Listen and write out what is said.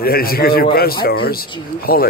Yeah, you could do brainstormers. Hold it.